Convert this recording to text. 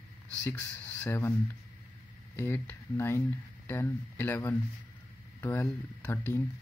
6 7 8 9 10 11 12 13।